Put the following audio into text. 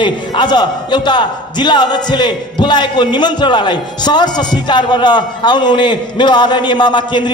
आज एउटा जिल्ला अध्यक्षले बोलाएको निमन्त्रणालाई सहर्ष स्वीकार गरेर आउनुहुने मेरो आदरणीय मामा केन्द्रीय।